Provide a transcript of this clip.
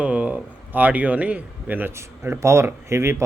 ఆడియోని వినొచ్చు. అంటే power, heavy.